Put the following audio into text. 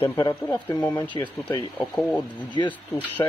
Temperatura w tym momencie jest tutaj około 26.